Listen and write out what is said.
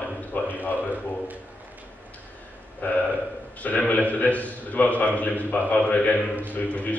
Need to buy new hardware for. So then we're left with this. The dwell time is limited by hardware again, so we can reduce